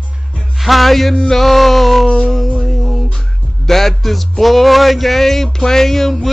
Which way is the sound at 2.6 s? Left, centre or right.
Centre.